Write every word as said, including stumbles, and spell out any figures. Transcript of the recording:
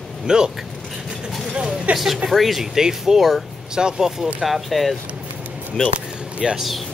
Milk. This is crazy. Day four, South Buffalo Tops has milk. Yes.